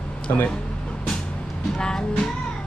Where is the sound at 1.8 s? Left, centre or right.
Centre.